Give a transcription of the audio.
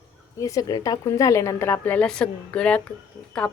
हे सगळं टाकून झाल्यानंतर आपल्याला सगळ्या काप.